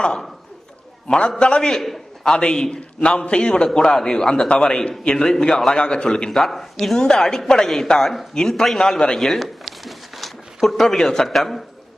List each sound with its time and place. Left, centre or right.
1.0 s a man's voice: centre
1.7 s a man's voice: centre
2.2 s a man's voice: centre
6.3 s a man's voice: centre
8.3 s a man's voice: centre
9.4 s a sound: centre